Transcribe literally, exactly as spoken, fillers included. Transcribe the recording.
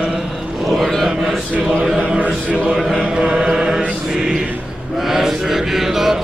Lord have mercy, Lord have mercy, Lord have mercy. Master, give the